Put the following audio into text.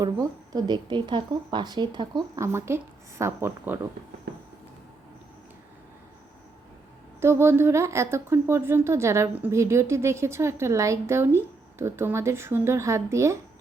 করব। তো দেখতেই থাকো, পাশেই থাকো, আমাকে সাপোর্ট করো। তো বন্ধুরা, এতক্ষণ পর্যন্ত যারা ভিডিওটি দেখেছো একটা লাইক দাওনি, তো তোমাদের সুন্দর হাত দিয়ে।